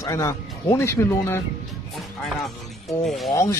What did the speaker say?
Einer Honigmelone und einer Orange.